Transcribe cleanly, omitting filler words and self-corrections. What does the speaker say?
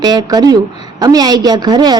કર્યું. અમે આવી ગયા ઘરે.